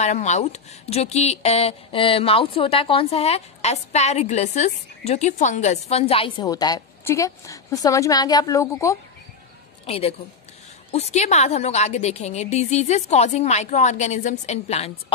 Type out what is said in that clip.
Mouth, जो कि mouth से होता है, कौन सा है? एस्पेरगिलस, जो कि फंगस फंजाई से होता है। ठीक है, तो समझ में आ गया आप लोगों को? ये देखो, उसके बाद हम लोग आगे देखेंगे diseases causing micro organisms in plants।